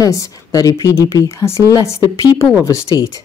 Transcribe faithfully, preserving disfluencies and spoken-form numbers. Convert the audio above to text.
That the P D P has let the people of the state.